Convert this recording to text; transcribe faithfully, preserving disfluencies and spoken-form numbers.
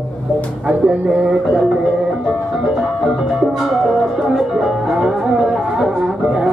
Ajane kale.